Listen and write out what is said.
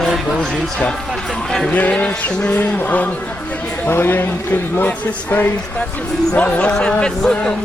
Życia. Wiecznym On, pojęty w mocy swej, znalazłem.